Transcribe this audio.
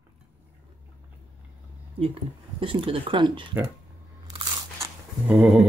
You can listen to the crunch. Yeah. Oh.